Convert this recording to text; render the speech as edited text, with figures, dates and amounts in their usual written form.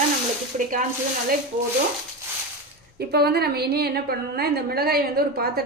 நம்மளுக்கு இப்படி காய்ச்சதுனாலே போதும். இப்போ வந்து நம்ம இனி என்ன பண்ணணும்னா, இந்த மிளகாய் வந்து ஒரு பாத்திரத்தில்.